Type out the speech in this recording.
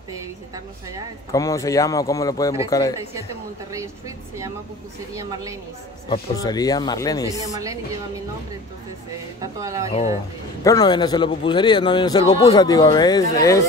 Visitarnos allá. ¿Cómo se llama o cómo lo pueden buscar? 337 Monterrey Street, se llama Pupusería Marlenis. O sea, Pupusería Marlenis. Pupusería Marlenis lleva mi nombre, entonces está toda la variedad. Oh. Pero no viene solo pupusería, no viene solo pupusas, digo, a veces es.